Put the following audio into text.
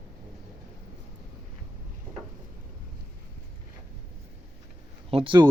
Оцю.